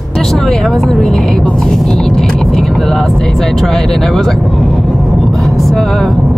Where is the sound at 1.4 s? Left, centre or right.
Centre.